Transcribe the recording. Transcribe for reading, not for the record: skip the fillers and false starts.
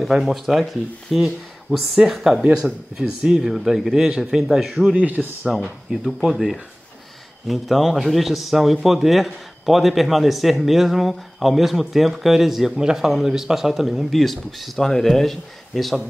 Vai mostrar aqui que o ser cabeça visível da igreja vem da jurisdição e do poder. Então, a jurisdição e o poder podem permanecer mesmo ao mesmo tempo que a heresia. Como já falamos na vez passada também, um bispo que se torna herege, ele só